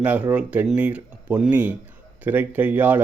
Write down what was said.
நகருள் தெண்ணீர் Ponni திரைக்கையால்.